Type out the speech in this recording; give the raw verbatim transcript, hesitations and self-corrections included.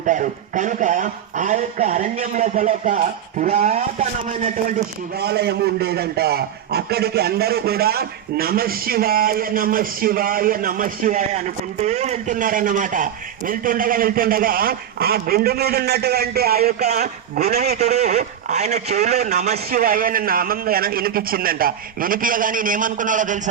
ఉంటారు. కనుక ఆ యొక్క అరణ్యం లోపల ఒక పురాతనమైనటువంటి శివాలయం ఉండేదంట. అక్కడికి అందరూ కూడా నమశివాయ నమశివాయ నమశివాయ అనుకుంటూ వెళ్తున్నారన్నమాట. వెళ్తుండగా వెళ్తుండగా ఆ గుండు మీద ఉన్నటువంటి ఆ యొక్క గుణహితుడు ఆయన చెవిలో నమశివాయ అనే నామం వినిపించిందంట. వినిపించగానే నేనేమనుకున్నాడో తెలుసా?